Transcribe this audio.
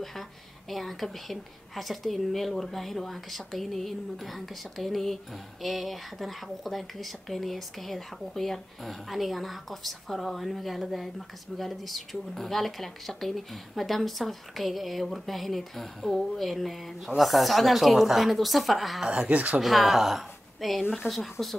Buuxa ee aan ka bixin. Waxaa jirta in meel warbaahin oo aan ka shaqeynayay in muddo aan ka shaqeynayay, haddana xaquuqda aan kaga shaqeynaya iska heeda xaquuq yar. Anigana ah qof safar oo aan magaalada markaas magaaladiisa joogin, magaalo kale aan ka shaqeynay, maadaama safarkayga ee warbaahineed uu socdaalkayga warbaahineed uu safar ahaa. Hargeysa kasoo bilowda. Markaas waxaan kusoo.